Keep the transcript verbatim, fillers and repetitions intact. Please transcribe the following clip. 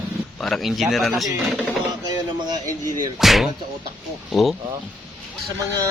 Parang engineer na si. Kumuha kayo ng mga engineer Oo. sa utak ko. Oh. Sa mga